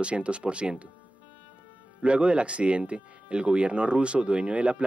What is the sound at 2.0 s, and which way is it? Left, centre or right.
Speech, right.